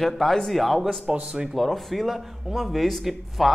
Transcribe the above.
Vegetais e algas possuem clorofila, uma vez que